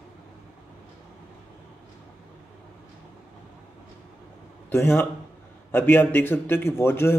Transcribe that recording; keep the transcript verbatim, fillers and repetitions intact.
तो यहाँ अभी आप देख सकते हो कि वॉच जो है।